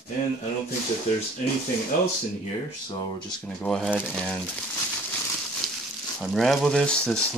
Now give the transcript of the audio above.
And I don't think that there's anything else in here, so we're just going to go ahead and unravel this. This